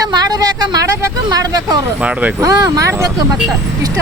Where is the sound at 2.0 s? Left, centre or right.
Centre.